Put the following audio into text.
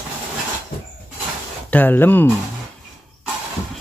Dalam.